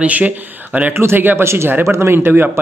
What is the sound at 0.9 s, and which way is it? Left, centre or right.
Speech, right.